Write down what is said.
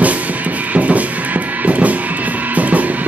(no speech)